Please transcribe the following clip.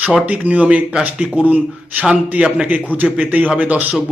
সঠিক নিয়মে কাজটি করুন, শান্তি আপনাকে খুঁজে পেতেই হবে দর্শক।